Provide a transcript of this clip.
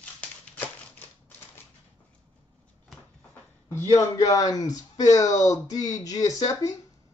Young Guns, Phil DiGiuseppe.